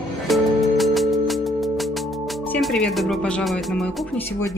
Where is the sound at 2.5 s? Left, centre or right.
Centre.